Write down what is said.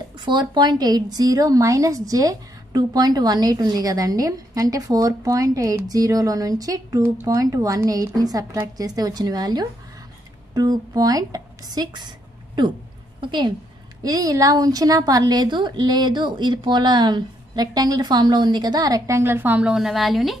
4.80 minus j 2.18 ఉంది కదండి. అంటే 4.80లో నుంచి 2.18ని సబ్ట్రాక్ట్ చేస్తే వచ్చిన వాల్యూ 2.62. ఓకే, ఇది ఇలా ఉంచినా పర్లేదు, లేదు ఇది రెక్టాంగులర్ ఫామ్లో ఉంది కదా, ఆ రెక్టాంగులర్ ఫామ్లో ఉన్న వాల్యూని.